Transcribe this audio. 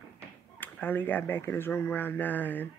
Finally got back in his room around 9.